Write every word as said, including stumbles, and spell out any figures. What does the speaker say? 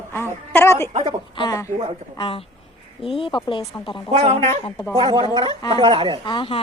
ఆ, తర్వాత ఆ, ఆ, ఇది పప్పులో వేసుకుంటారంట. చూడండి ఎంత బాగుందో. ఆ, ఆహా.